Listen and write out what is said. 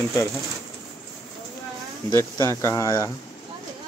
Centre है, देखते हैं कहाँ आया है।